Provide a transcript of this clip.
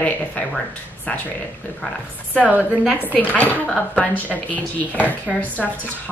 If I weren't saturated with products. So the next thing, I have a bunch of AG Haircare stuff to talk